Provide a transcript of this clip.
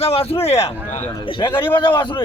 वासरू आहे या. हे गरीबाचा वासरू आहे.